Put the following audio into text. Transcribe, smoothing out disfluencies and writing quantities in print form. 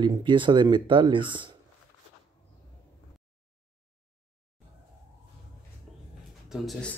Limpieza de metales. Entonces.